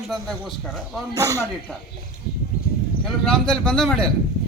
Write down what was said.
ದಂಧೆಗೋಸ್ಕರ ಅವ್ನು ಬಂದ್ ಮಾಡಿಟ್ಟಾರೆ. ಕೆಲವು ಗ್ರಾಮದಲ್ಲಿ ಬಂದ ಮಾಡ್ಯಾರ.